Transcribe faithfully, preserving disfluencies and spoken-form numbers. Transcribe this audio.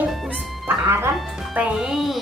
Os parabéns.